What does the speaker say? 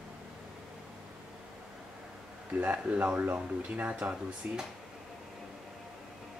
และเราลองดูที่หน้าจอดูซิ